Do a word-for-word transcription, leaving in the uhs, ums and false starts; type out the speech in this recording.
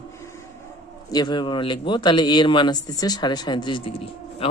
এভাবে আমরা লিখবো। তাহলে এর মান আসতেছে সাড়ে সাঁত্রিশ ডিগ্রি।